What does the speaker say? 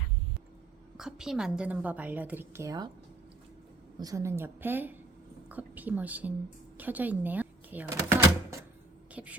커피 만드는 법 알려드릴게요. 우선은 옆에 커피 머신 켜져 있네요. 이렇게 열어서 캡슐.